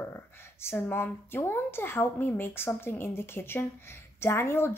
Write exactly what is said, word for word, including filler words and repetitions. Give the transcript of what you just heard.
Said Mom. Do you want to help me make something in the kitchen? Daniel.